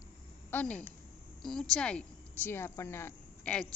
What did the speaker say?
અને ઊંચાઈ જે આપણને એચ.